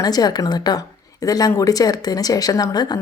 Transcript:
ചേർക്കുന്നത് കേട്ടോ. ഇതെല്ലാം കൂടി ചേർത്തതിന് ശേഷം നമ്മൾ